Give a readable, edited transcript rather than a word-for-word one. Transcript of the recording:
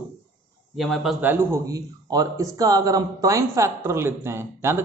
ये हमारे पास वैल्यू होगी। और इसका अगर हम प्राइम फैक्टर लेते हैं, ध्यान।